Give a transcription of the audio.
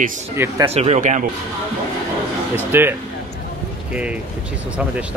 That's a real gamble. Let's do it. Okay, ごちそうさまでした。